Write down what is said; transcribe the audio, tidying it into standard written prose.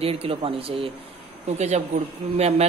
1.5 kilo पानी चाहिए, क्योंकि जब गुड़ में।